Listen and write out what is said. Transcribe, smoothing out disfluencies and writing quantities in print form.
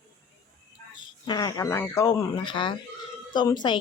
กำลังต้มนะคะ ต้มใส่